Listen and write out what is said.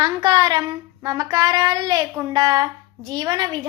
అహంకారం మమకారాలు లేకుండా జీవన.